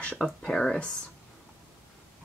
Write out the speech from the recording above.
Of Paris.